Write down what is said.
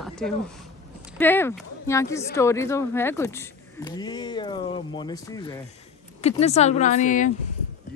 आती हूँ। यहाँ की स्टोरी तो है कुछ। ये मोनेस्ट्रीज है। कितने साल पुरानी है ये?